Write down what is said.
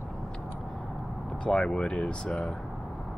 The plywood is